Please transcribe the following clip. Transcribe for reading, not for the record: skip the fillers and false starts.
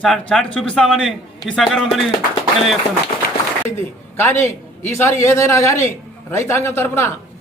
చాటి చూపిస్తామని ఈ సందర్భంగా తెలియజేస్తున్నాం. కానీ ఈసారి ఏదైనా కానీ రైతాంగం తరఫున.